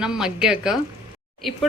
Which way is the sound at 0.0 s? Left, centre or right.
Centre.